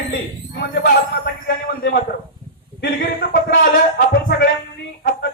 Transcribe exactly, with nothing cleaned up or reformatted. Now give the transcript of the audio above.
ती म्हणजे भारत माता की जय आणि वंदे मातरम. दिलगिरीचं पत्र आलं. आपण सगळ्यांनी आता.